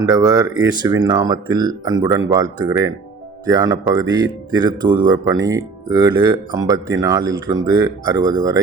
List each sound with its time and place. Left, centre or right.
0.0 s speech: centre